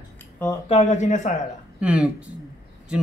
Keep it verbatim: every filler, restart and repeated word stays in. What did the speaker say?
အော်ကာကချင်းနဲ့ဆက်ရတာ อืม။